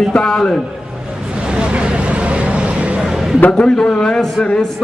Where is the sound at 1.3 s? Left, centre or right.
Right.